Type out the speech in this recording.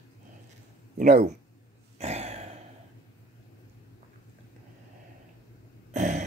You know,